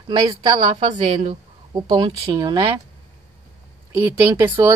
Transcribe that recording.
Mas tá lá fazendo o pontinho, né? E tem pessoas.